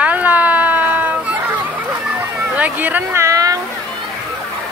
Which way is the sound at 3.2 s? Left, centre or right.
Right.